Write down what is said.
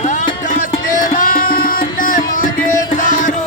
आताच केला अन्याय मागे सारू.